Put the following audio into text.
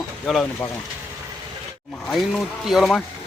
எவ்வளோன்னு பார்க்கலாம். 500 எவ்வளோமா?